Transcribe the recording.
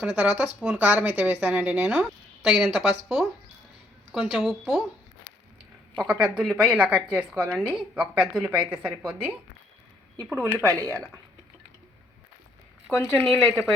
తర్వాత స్పూన్ కారం అయితే వేసానండి నేను. తగినంత పసుపు, కొంచెం ఉప్పు, ఒక పెద్ద ఉల్లిపాయ ఇలా కట్ చేసుకోవాలండి. ఒక పెద్ద ఉల్లిపాయ అయితే సరిపోద్ది. ఇప్పుడు ఉల్లిపాయలు వేయాలి. కొంచెం నీళ్ళు అయితే.